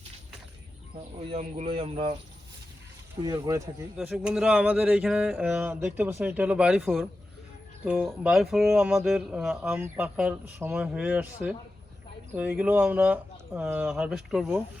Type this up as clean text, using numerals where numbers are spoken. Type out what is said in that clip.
ওই আমগুলোই আমরা কুরিয়ার করে থাকি। দর্শক বন্ধুরা, আমাদের এইখানে দেখতে পাচ্ছেন এটা হলো বারি ফোর। তো বারি ফোরও আমাদের আম পাকার সময় হয়ে আসছে, তো এগুলো আমরা হারভেস্ট করব।